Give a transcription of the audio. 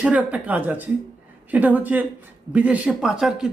একটা কাজ আছে, সেটা হচ্ছে বিদেশে পাচারকৃত।